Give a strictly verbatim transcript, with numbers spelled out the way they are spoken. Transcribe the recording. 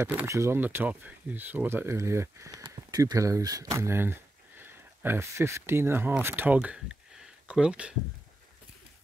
Which is on the top, you saw that earlier, two pillows and then a fifteen and a half tog quilt.